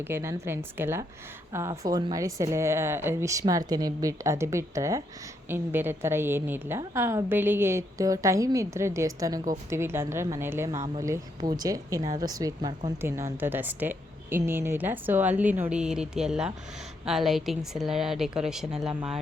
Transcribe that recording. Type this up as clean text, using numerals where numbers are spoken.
ನನ್ನ ಫ್ರೆಂಡ್ಸ್ಗೆಲ್ಲ ಫೋನ್ ಮಾಡಿ ವಿಶ್ ಮಾಡ್ತೀನಿ. ಅದು ಬಿಟ್ಟರೆ ಇನ್ನು ಬೇರೆ ಥರ ಏನಿಲ್ಲ. ಬೆಳಿಗ್ಗೆ ಎದ್ದು ಟೈಮ್ ಇದ್ದರೆ ದೇವಸ್ಥಾನಕ್ಕೆ ಹೋಗ್ತೀವಿ, ಇಲ್ಲಾಂದರೆ ಮನೆಯಲ್ಲೇ ಮಾಮೂಲಿ ಪೂಜೆ, ಏನಾದರೂ ಸ್ವೀಟ್ ಮಾಡ್ಕೊಂಡು ತಿನ್ನೋವಂಥದ್ದು ಅಷ್ಟೇ, ಇನ್ನೇನು ಇಲ್ಲ. ಸೊ ಅಲ್ಲಿ ನೋಡಿ ಈ ರೀತಿ ಎಲ್ಲ ಲೈಟಿಂಗ್ಸ್ ಎಲ್ಲ ಡೆಕೋರೇಷನ್ ಎಲ್ಲ ಮಾಡಿ.